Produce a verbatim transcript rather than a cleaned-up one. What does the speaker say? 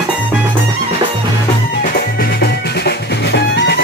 (no speech)